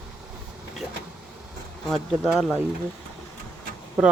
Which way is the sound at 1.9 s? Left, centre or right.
Centre.